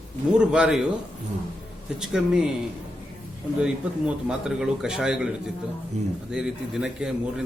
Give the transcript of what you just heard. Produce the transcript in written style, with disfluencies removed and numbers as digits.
3 ಬಾರಿಯು ಹೆಚ್ಚು ಕಮ್ಮಿ ಒಂದು 20-30 ಮಾತ್ರೆಗಳು, ಕಷಾಯಗಳು ಇರ್ತಿತ್ತು. ಅದೇ ರೀತಿ ದಿನಕ್ಕೆ 3ರಿಂದ